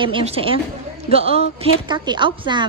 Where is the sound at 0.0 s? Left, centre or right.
Centre.